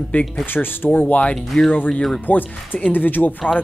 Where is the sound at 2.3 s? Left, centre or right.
Left.